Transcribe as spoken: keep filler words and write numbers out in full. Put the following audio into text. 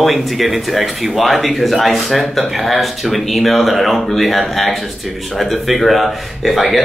Going to get into X P. Why? Because I sent the pass to an email that I don't really have access to. So I had to figure out if I get